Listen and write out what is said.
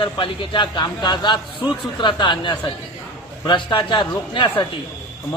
पालिकेच्या कामकाजात सुसूत्रता आणण्यासाठी, भ्रष्टाचार रोखण्यासाठी.